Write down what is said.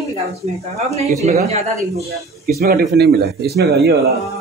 मिला उसमें का, अब नहीं मिलेगा, ज्यादा दिन हो गया। किसमें का टिफिन नहीं मिला है? इसमें का ये वाला।